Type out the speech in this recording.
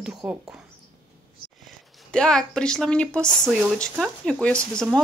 Духовку. Так, прийшла мені посилочка, яку я собі замовила.